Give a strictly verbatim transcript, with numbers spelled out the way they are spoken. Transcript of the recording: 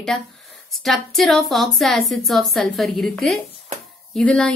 Structure of oxo acids of sulphur இருக்கு. இதெல்லாம்.